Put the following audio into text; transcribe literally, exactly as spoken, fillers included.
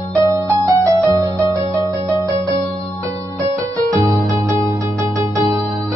(no speech)